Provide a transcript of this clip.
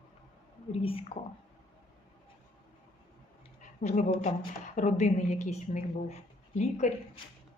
Різько. Можливо, там родини якісь в них був лікар.